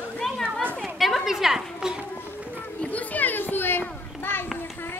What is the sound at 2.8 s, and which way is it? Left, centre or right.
Children playing, left.